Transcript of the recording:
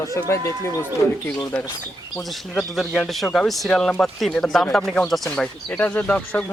দর্শক ভাই দেখলে বুঝতে পারবে কি গরু দেখাচ্ছি। 25 লিটার দুধের গ্যারান্টি সহ গাভী, সিরিয়াল নাম্বার 3। এটা দামটা আপনি কেমন চাচ্ছেন ভাই? এটা যে দর্শক।